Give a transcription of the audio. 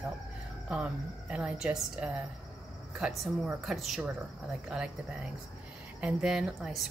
Help. And I just cut some more, cut it shorter. I like the bangs. And then I